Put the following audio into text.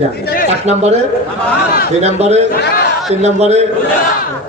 এক নম্বরে, দুই নম্বরে, তিন নম্বরে।